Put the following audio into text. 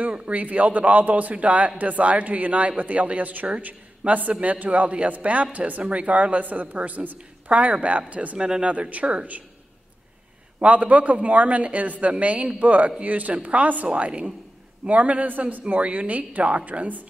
Revealed that all those who desire to unite with the LDS Church must submit to LDS baptism, regardless of the person's prior baptism in another church. While the Book of Mormon is the main book used in proselyting, Mormonism's more unique doctrines